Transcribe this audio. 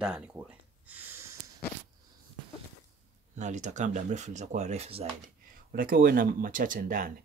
Ndani kule, na litakaa muda mrefu, litakuwa refu zaidi. Unatakiwa uwe na machache ndani.